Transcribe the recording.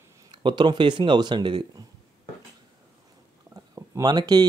ఉత్తరం facing house అండి ఇది. మనకి.